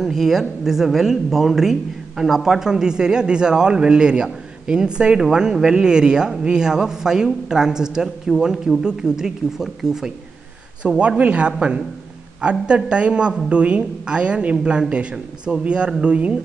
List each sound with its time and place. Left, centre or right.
0.0 s speech: centre
10.8 s speech: right